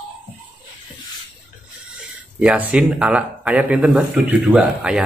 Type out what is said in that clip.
Yasin ala ayat pinten, Mbah? 72. Ayat.